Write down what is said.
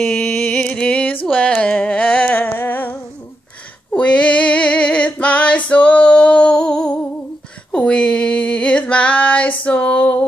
It is well with my soul, with my soul.